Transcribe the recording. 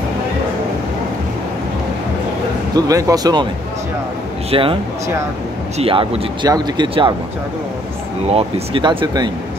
Tudo bem? Qual é o seu nome? Tiago. Jean? Tiago. Tiago de que, Tiago? Tiago Lopes. Lopes. Que idade você tem?